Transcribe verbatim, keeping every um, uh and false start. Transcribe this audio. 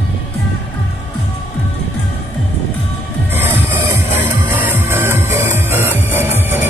(no speech)